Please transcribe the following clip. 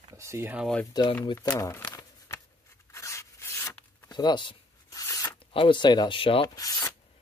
Let's see how I've done with that. So that's, I would say that's sharp.